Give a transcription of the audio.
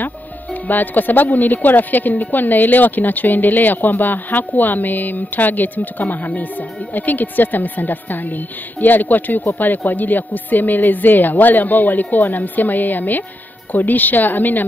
But kwa sababu nilikuwa rafiki yake, nilikuwa ninaelewa kinachoendelea kwamba hakuwa amemtarget mtu kama Hamisa. I think it's just a misunderstanding. Yeye alikuwa tu yuko pale kwa ajili ya kusemelezea wale ambao walikuwa wanamsema yeye amekodisha, I mean.